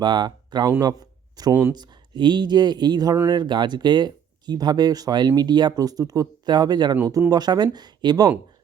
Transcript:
বা crown of Thrones, এই ধরনের গাছকে কীভাবে সয়েল মিডিয়া প্রস্তুত করতে হবে যারা নতুন বসাবেন এবং।